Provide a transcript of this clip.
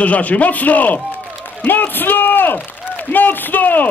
Uderzacie. Mocno! Mocno! Mocno!